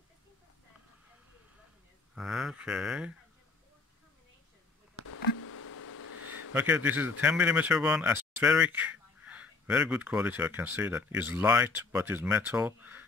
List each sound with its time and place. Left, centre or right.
2.1 s a man's voice: centre
5.0 s a sound: left
6.5 s a man's voice: centre